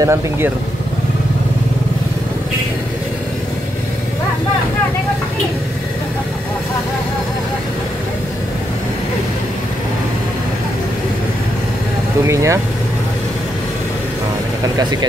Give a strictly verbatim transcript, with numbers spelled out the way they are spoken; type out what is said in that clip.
Jajanan pinggir. Mbak, mbak, mbak, nengok sini. Tuminya. Nah, ini akan kasih.